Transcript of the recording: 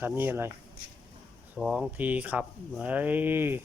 คันนี้อะไร สองทีขับเฮ้ย